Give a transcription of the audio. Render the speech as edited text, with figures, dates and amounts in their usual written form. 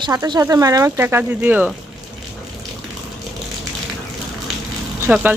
সাথে সাথে ম্যাডামের টাকা দিয়ে দিও। সকাল।